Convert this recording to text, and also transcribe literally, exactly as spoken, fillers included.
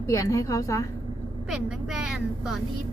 เปลี่ยนให้เขาซะ เป็นตั้งแต่อันตอนที่